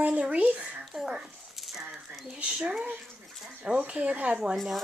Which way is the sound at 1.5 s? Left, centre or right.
Centre.